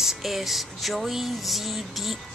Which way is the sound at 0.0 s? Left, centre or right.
Centre.